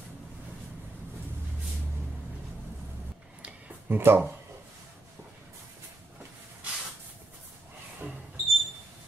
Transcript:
Então.